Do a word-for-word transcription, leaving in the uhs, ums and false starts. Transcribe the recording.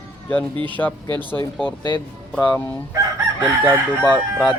John Bishop Kelso imported from Delgado Brothers.